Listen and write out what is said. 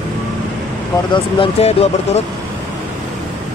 Koridor 9C 2 berturut.